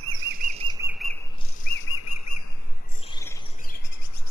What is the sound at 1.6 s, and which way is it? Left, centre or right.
Bird, left.